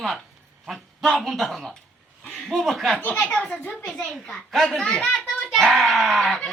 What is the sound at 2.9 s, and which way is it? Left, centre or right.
A child's voice, centre.